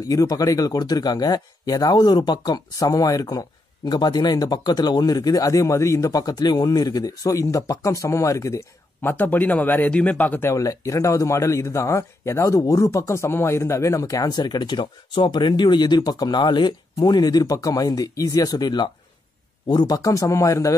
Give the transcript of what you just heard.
இரு பகடைகள் கொடுத்துருக்காங்க. ஏதாவது ஒரு பக்கம் சமமா இருக்கணும். இங்க பாத்தீங்கன்னா இந்த பக்கத்துல 1 இருக்குது, அதே மாதிரி இந்த பக்கத்துலயும் 1 இருக்குது. ஸோ இந்த பக்கம் சமமா இருக்குது. மற்றபடி நம்ம வேற எதுவுமே பார்க்க தேவையில்ல. இரண்டாவது மாடல் இதுதான். ஏதாவது ஒரு பக்கம் சமமா இருந்தாவே நமக்கு ஆன்சர் கிடைச்சிடும். ஸோ அப்ப ரெண்டோட எதிர்பக்கம் 4, 3 எதிர்பக்கம் 5. ஈஸியா சொல்லிடலாம். ஒரு பக்கம் சமமா இருந்தாவே.